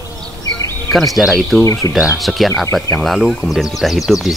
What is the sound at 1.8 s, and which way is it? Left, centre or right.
Speech, left.